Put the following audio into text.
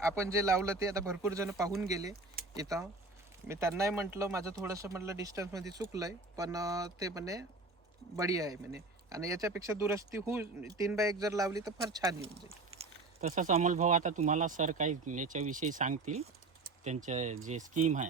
आपण जे लावलं ते आता भरपूर जण पाहून गेले इथं. मी त्यांनाही म्हटलं, माझं थोडंसं म्हटलं डिस्टन्समध्ये चुकलं आहे, पण ते म्हणे बढिया आहे म्हणे आणि याच्यापेक्षा दुरुस्ती होऊ 3 बाय 1 जर लावली तर फार छान येऊन जाईल. तसंच अमोल भाऊ, आता तुम्हाला सर काही याच्याविषयी सांगतील, त्यांच्या जे स्कीम आहे.